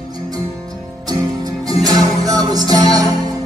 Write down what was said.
And I will always doubt.